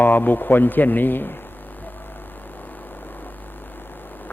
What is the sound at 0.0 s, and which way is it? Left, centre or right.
Speech, left.